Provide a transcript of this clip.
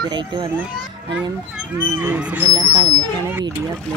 Copyright വന്നു. അങ്ങനെ ഞാൻ മ്യൂസിക്കെല്ലാം കളഞ്ഞിട്ടാണ് വീഡിയോ അപ്ലോഡ്.